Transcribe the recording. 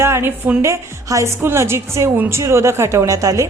आणि फुंडे हायस्कूल नजीकचे उंची रोधक हटवण्यात आले.